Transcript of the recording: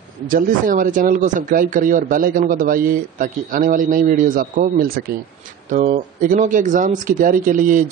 जल्दी से हमारे चैनल को सब्सक्राइब करिए और बेल आइकन को दबाइए ताकि आने वाली नई वीडियोस आपको मिल सकें। तो इग्नू के एग्ज़ाम्स की तैयारी के लिए।